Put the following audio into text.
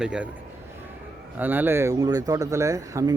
கிடைக்காது. அதனால் உங்களுடைய தோட்டத்தில் ஹம்மிங்.